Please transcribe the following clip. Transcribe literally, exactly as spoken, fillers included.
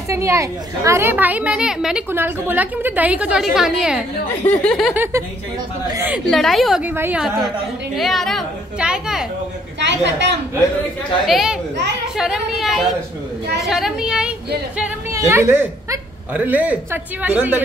से नहीं आए। अरे भाई मैंने मैंने कुणाल को बोला कि मुझे दही कचौड़ी खानी है। लड़ाई हो गई भाई यहाँ तो। ए आरव चाय का है? चाय खत्म। ए शर्म नहीं आई, शर्म नहीं आई, शर्म नहीं आई। ले। अरे ले सच्ची वाली।